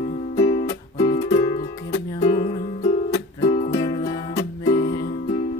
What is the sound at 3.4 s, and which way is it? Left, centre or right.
Music, left.